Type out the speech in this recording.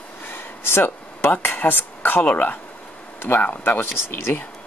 So, Buck has cholera. Wow, that was just easy.